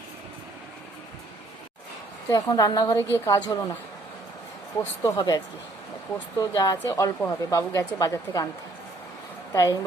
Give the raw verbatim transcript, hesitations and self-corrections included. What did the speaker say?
তো এখন রান্নাঘরে গিয়ে কাজ হলো না, পোস্ত হবে আজকে। পোস্ত যা আছে অল্প হবে, বাবু গেছে বাজার থেকে আনতে, তাই।